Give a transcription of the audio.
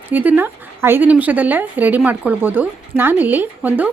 ಇದನ್ನು 5 ನಿಮಿಷದಲ್ಲೇ ರೆಡಿ ಮಾಡ್ಕೊಳ್ಬೋದು. ನಾನಿಲ್ಲಿ ಒಂದು